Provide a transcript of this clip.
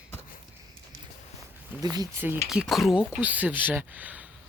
Дивіться, які крокуси вже.